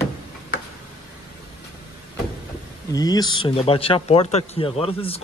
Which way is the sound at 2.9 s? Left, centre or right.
Centre.